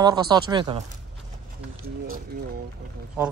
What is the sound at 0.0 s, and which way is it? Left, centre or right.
Speech, centre.